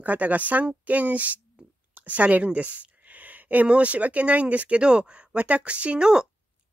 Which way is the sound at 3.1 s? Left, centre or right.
Right.